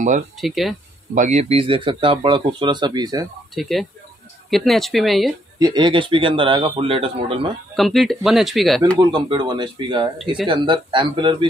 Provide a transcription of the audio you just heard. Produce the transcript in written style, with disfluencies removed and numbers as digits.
Number. ठीक है। बाकी ये पीस देख सकते हैं आप, बड़ा खूबसूरत सा पीस है। ठीक है, कितने HP में है ये? ये 1 HP के अंदर आएगा, full latest model में। कंप्लीट 1 HP का है? बिल्कुल कंप्लीट 1 HP का है। इसके अंदर एम्पेलर भी।